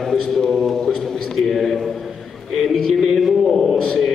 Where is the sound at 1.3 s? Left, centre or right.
Centre.